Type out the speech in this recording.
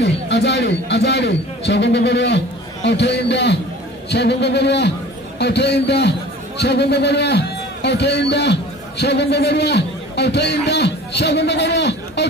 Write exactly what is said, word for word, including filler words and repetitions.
A zare, a zare, shagon gwagwarwa, auta inda, shagon gwagwarwa, auta inda, shagon gwagwarwa, auta inda, shagon gwagwarwa, auta inda, shagon gwagwarwa.